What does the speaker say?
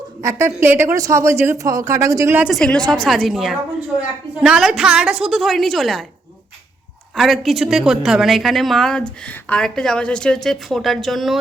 একটা প্লেটে করে সব ওই যেগুলো কাটা যেগুলো আছে সেগুলো সব সাজিয়ে নিয়ে আয়, নাহলে ওই থালাটা শুধু ধরে নিয়ে চলে আয়, আর কিছুতে করতে হবে না। এখানে মা আর একটা জামাই ষষ্ঠী হচ্ছে ফোটার জন্য।